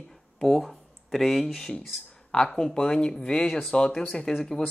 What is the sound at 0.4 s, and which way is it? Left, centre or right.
Speech, centre.